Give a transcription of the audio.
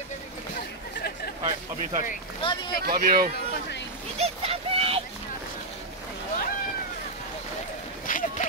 All right, I'll be in touch. Love you. Love you. You did something!